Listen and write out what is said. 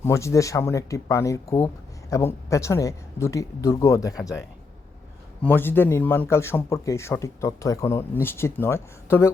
মসজিদের সামনে একটি পানির কূপ এবং পেছনে দুটি দুর্গও দেখা যায়। মসজিদের নির্মাণকাল সম্পর্কে সঠিক তথ্য এখনও নিশ্চিত নয়, তবে।